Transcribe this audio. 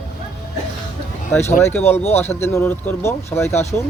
তাই সবাইকে বলবো আসার জন্য অনুরোধ করব, সবাইকে আসুন।